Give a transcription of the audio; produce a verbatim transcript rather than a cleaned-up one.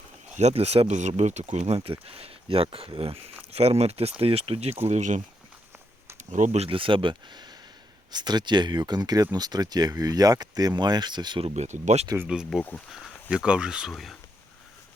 Я для себе зробив таку, знаєте, як е, фермер ти стаєш тоді, коли вже робиш для себе стратегію, конкретну стратегію, як ти маєш це все робити. От бачите, ось до збоку, яка вже соя.